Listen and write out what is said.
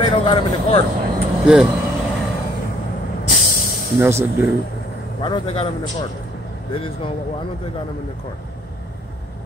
They don't got him in the car. Yeah. Nelson dude. Why don't they got him in the car? They just don't. Why don't they got him in the car?